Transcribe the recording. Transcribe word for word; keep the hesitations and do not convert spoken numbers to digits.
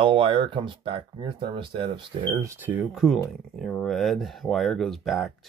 Yellow wire comes back from your thermostat upstairs to cooling. Your red wire goes back